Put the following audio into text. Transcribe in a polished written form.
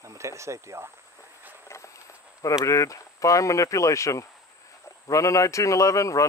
I'm gonna take the safety off. Whatever, dude. Fine manipulation. Run a 1911, run.